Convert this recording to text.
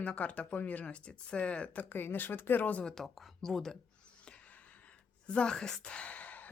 Карта помірності — це такий нешвидкий розвиток буде. Захист.